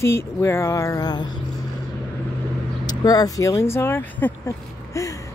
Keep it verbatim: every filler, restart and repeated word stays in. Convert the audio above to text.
Feet where our, uh, where our feelings are.